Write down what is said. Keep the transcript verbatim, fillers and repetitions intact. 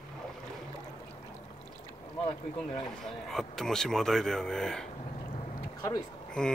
まだ食い込んでないんですかね。あっても島台だよね。軽いですか。うん。